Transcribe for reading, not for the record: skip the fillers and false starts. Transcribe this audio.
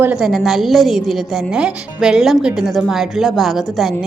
അതുപോലെ തന്നെ നല്ല രീതിയിൽ തന്നെ വെള്ളം കിട്ടുന്നതുമായിട്ടുള്ള ഭാഗത്ത് തന്നെ.